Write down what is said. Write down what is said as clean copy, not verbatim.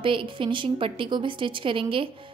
पे एक फिनिशिंग पट्टी को भी स्टिच करेंगे।